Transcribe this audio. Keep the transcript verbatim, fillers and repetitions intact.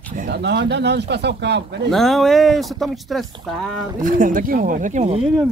Ainda não, ainda não, deixa eu passar o cabo, peraí. Não, ei, você tá muito estressado. Daqui, irmão, daqui, irmão.